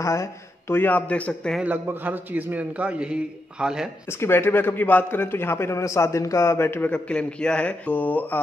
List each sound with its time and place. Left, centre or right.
0.0 s speech: left
0.7 s a man's voice: left
1.6 s a man's voice: right
4.2 s a man's voice: left
6.9 s a man's voice: centre